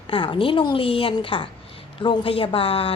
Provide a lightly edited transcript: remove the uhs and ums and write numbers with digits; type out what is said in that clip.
อันนี้โรงเรียนค่ะ โรงพยาบาล